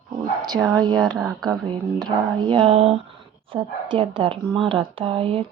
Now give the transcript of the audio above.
ಪೂಜ್ಯಾಯ ರಾಘವೇಂದ್ರಾಯ ಸತ್ಯಧರ್ಮರತಾಯ.